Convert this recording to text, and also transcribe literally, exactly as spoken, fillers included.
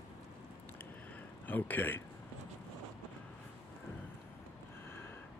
Okay.